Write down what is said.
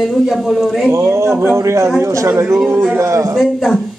Aleluya, por Lorena. Oh, gloria a Dios, aleluya. Presenta.